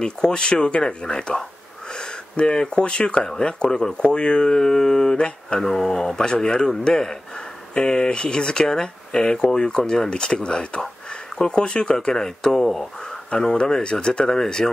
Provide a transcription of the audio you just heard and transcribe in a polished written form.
に講習を受けなきゃいけないと。で、講習会をね、これこれこういうね、場所でやるんで、日付はね、こういう感じなんで来てくださいと。これ講習会受けないと、ダメですよ、絶対ダメですよ。